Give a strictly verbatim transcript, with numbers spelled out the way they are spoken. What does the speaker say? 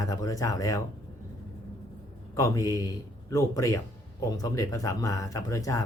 สัมพุทธเจ้าแล้ว ก็มีรูปเปรียบองค์สมเด็จพระสัมมาสัมพุทธเจ้า